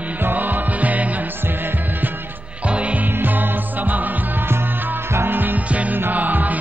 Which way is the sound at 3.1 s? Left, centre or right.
Right.